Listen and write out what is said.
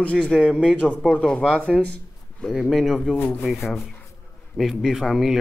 Uses the Mage of Port of Athens. Many of you may be familiar.